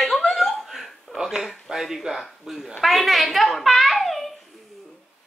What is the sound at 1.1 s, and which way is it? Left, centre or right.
A woman's voice, centre.